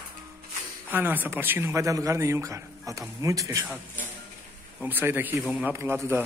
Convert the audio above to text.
Ah, não, essa portinha não vai dar lugar nenhum, cara. Ela tá muito fechada. Vamos sair daqui, vamos lá pro lado da...